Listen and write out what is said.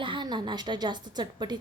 हा नाश्ता जास्त चटपटीत.